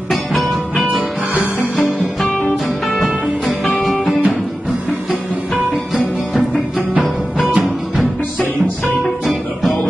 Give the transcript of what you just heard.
Sing, sing, they're